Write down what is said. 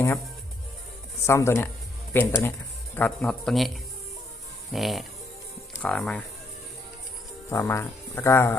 ครับ ซ่อมตัวเนี้ย เปลี่ยนตัวเนี้ยก็น็อตตัวนี้ นี่ ขอมา ต่อมา แล้วก็